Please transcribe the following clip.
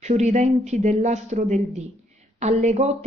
Più ridenti dell'astro del dì, alle gote.